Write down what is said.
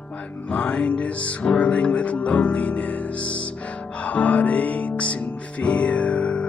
My mind is swirling with loneliness, heartaches and fear.